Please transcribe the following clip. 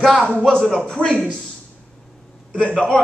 Guy who wasn't a priest, the ark.